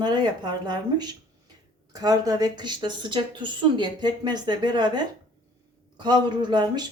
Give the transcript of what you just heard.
Yaparlarmış. Karda ve kışta sıcak tutsun diye pekmezle beraber kavururlarmış.